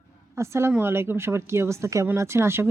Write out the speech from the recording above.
আসসালামু আলাইকুম, সবার কী অবস্থা, কেমন আছেন? আশা করি।